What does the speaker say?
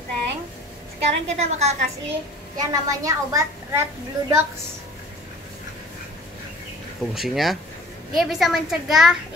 Tank. Sekarang kita bakal kasih yang namanya obat Red Blue Dogs. Fungsinya? Dia bisa mencegah.